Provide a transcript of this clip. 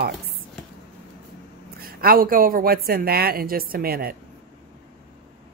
I will go over what's in that in just a minute.